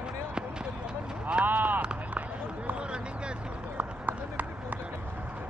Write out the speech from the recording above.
हाँ।